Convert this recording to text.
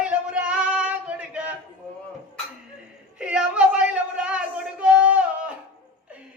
పైలమురా కొడుక, అవ్వ పైలమురా కొడుకో.